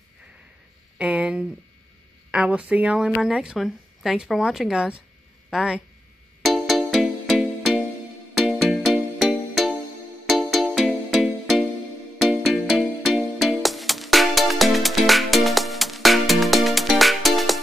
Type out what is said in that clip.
And I will see y'all in my next one. Thanks for watching, guys. Bye.